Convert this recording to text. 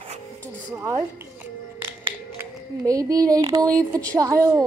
To try? Maybe they'd believe the child.